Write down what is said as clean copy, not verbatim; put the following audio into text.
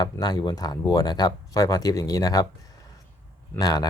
นั่งอยู่บนฐานบัวนะครับสร้อยพระทิพย์อย่างนี้นะครับ นะ